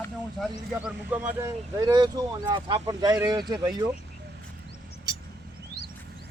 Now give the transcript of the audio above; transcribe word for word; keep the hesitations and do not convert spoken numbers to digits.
હું સારી જગ્યા પર મૂકવા માટે જઈ રહ્યો છું અને આ સાપ પણ જઈ રહ્યો છે ભાઈઓ.